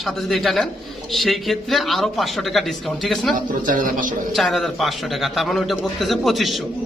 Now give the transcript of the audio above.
সাথে যদি এটা নেন সেই ক্ষেত্রে আরো 500 টাকা ডিসকাউন্ট, ঠিক আছে না? মাত্র 4500 টাকা। 4500 টাকা, তার মানে ওইটা পড়তেছে 2500।